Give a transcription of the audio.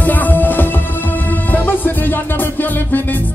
Let me see the young them if you're living in.